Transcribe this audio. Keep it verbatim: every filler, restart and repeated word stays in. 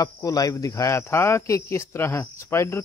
आपको लाइव दिखाया था कि किस तरह स्पाइडर।